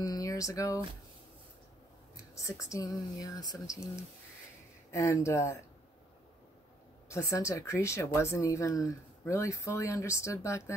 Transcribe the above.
Years ago, 16, yeah, 17. And placenta accretia wasn't even really fully understood back then.